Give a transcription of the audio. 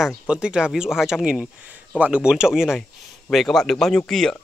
Phân tích ra ví dụ 200.000 các bạn được 4 chậu như này. Về các bạn được bao nhiêu ki ạ?